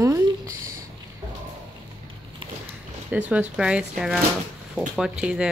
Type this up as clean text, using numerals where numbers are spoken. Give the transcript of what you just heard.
This was priced around 440.